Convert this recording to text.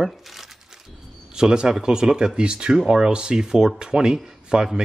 So let's have a closer look at these two RLC 420 5